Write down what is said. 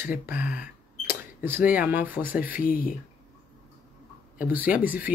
Kyerɛ paa. Nso na yɛ amanfoɔ sɛ fie yɛ. Abusua bɛsi fie.